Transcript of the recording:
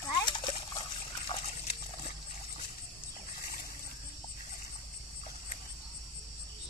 What?